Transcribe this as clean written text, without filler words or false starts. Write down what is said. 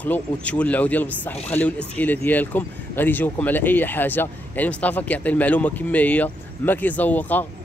وتولعوا ديال بصح وخليو الأسئلة ديالكم، غادي يجاوبكم على اي حاجة. يعني مصطفى كيعطي المعلومة كما هي، ما كيزوقها.